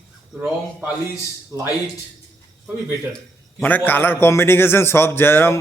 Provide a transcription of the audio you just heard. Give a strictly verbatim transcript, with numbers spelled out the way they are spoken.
রং, polish, light সবই better. মানে colour combination সব যেরকম।